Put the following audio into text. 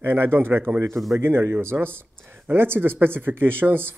And I don't recommend it to the beginner users. Let's see the specifications.